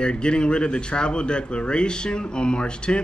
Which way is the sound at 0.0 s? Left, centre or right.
Left.